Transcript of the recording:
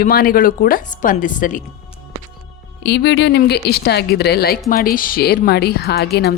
ಅಭಿಮಾನಿಗಳು ಕೂಡ ಸ್ಪಂದಿಸಲಿ. ಈ ವಿಡಿಯೋ ನಿಮಗೆ ಇಷ್ಟ ಆಗಿದ್ರೆ ಲೈಕ್ ಮಾಡಿ, ಶೇರ್ ಮಾಡಿ, ಹಾಗೆ ನಮ್ಮ.